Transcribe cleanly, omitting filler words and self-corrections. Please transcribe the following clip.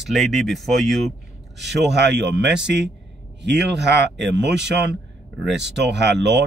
Lady before you. Show her your mercy, heal her emotion, restore her, Lord.